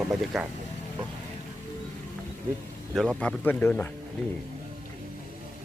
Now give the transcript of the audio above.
บรรยากาศ นี่เดี๋ยวเราพาเพื่อนๆเดินหน่อยนี่